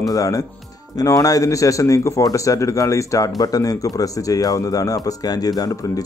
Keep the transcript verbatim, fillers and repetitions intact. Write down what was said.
ാണ്. ഇങ്ങനെ ഓൺ ആയതിനു ശേഷം നിങ്ങൾക്ക് ഫോട്ടോസ്റ്റാറ്റ് എടുക്കാനുള്ള ഈ സ്റ്റാർട്ട് ബട്ടൺ നിങ്ങൾക്ക് പ്രസ് ചെയ്യാവുന്നതാണ്. അപ്പോൾ സ്കാൻ ചെയ്താണ്ട് പ്രിന്റ്.